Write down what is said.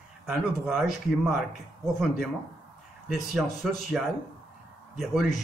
Un ouvrage qui marque profondément les sciences sociales des religions.